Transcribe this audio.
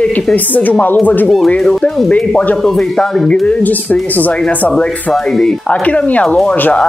Que precisa de uma luva de goleiro também pode aproveitar grandes preços aí nessa Black Friday. Aqui na minha loja, a